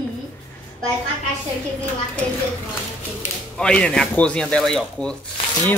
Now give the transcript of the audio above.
Parece uma caixa que vem uma TVzona aqui. Olha aí, né? A corzinha dela aí, ó. Cor cinza.